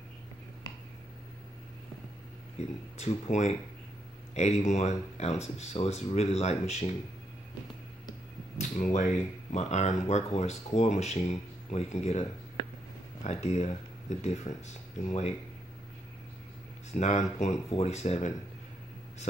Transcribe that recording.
Getting 2.81 ounces, so it's a really light machine. In the way my iron workhorse coil machine, where you can get a idea the difference in weight. It's 9.47. So.